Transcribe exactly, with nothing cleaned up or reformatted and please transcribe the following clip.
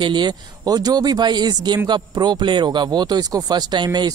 के लिए। और जो भी भाई इस गेम का प्रो प्लेयर होगा वो तो इसको फर्स्ट टाइम में।